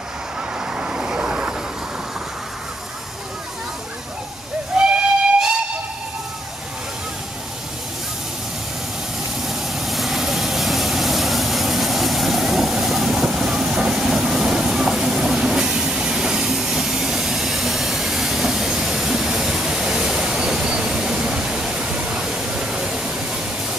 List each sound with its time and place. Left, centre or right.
0.7 s vehicle: centre
4.8 s steam whistle: centre
9.5 s vehicle: centre
20.6 s train: centre
22.2 s pink noise: centre